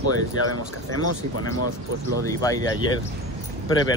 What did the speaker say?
Pues ya vemos qué hacemos y ponemos pues lo de Ibai de ayer.